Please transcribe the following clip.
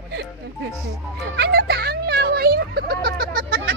Ano ta ang laway mo?